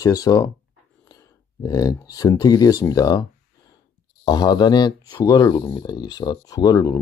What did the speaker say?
해서 선택이 되었습니다. 하단에 추가를 누릅니다. 여기서 추가를 누릅니다.